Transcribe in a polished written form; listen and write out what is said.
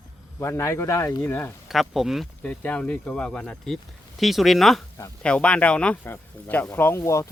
วันไหนก็ได้อย่างนี้นะ ครับผม แต่เจ้านี่ก็ว่าวันอาทิตย์ ที่สุรินทร์เนาะ ครับ แถวบ้านเราเนาะ ครับ จะคล้องวัว